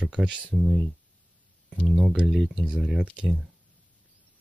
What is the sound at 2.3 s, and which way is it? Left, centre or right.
Speech, centre.